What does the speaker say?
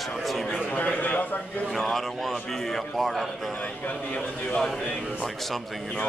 Team, and I don't want to be a part of the like something.